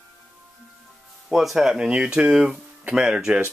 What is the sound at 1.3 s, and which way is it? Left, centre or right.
Speech, centre.